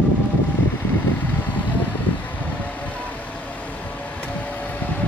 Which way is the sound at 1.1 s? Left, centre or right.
Left.